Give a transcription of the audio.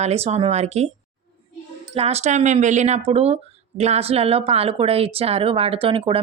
స్వామివారికి. Last time మేము వెళ్ళినప్పుడు గ్లాసులలో పాలు కూడా ఇచ్చారు. వాటితోని కూడా.